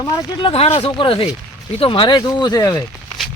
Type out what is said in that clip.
તમારે કેટલા સારા છોકરા છે એ તો મારે જોવું છે હવે.